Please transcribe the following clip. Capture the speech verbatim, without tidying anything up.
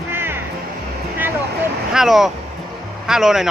ห้า ห้าโลขึ้น ห้าโล ห้าโลหน่อย